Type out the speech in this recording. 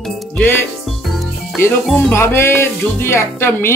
যে এরকম ভাবে যদি একটা মেয়ে।